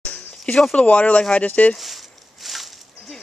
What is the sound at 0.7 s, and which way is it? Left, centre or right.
Speech, left.